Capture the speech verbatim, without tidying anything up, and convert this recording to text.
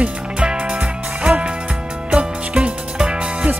О, точки. Без.